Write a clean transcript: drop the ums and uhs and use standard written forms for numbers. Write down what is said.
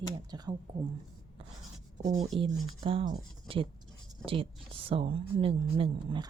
ที่อยากจะเข้ากลุ่ม ON 977211นะคะ.